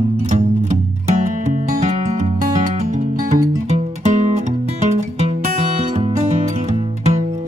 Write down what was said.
(no speech)